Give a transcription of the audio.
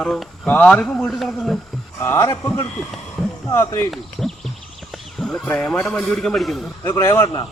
കാറിപ്പം വീട്ടിൽ കിടക്കുന്നു. കാറെപ്പം കിടക്കും, അത്രേ ഇല്ലൂ. നമ്മള് പ്രേമായിട്ട് വണ്ടി ഓടിക്കാൻ പഠിക്കുന്നു. അത് പ്രേമാട്ടനാ.